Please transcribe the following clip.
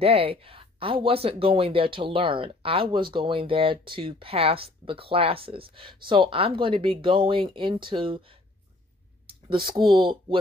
Day, I wasn't going there to learn. I was going there to pass the classes. So I'm going to be going into the school with